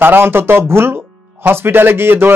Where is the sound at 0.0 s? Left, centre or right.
Right.